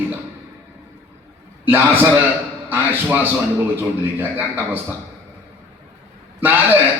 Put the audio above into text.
ലാസർ ആശ്വാസം അനുഭവിച്ചുകൊണ്ടിരിക്കുക. രണ്ടവസ്ഥ. നാല്.